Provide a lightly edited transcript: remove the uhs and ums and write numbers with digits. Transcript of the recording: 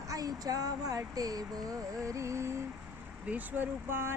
आईच्या वाटेवरी विश्वरूपा.